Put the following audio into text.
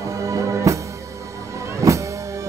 (no speech)